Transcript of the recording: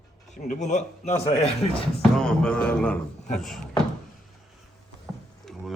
Şimdi bunu nasıl ayarlayacağız? Tamam, ben ayarlarım.